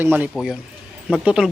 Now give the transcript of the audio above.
Mali po yun. Magtutunog.